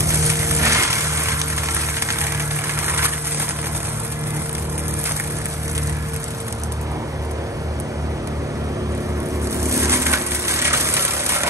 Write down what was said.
(no speech)